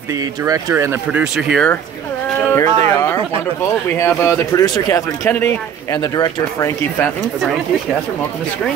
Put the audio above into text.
The director and the producer here. Hello. Here they are. Wonderful. We have the producer, Catherine Kennedy, and the director, Frankie Fenton. Frankie, Catherine, welcome to Screen.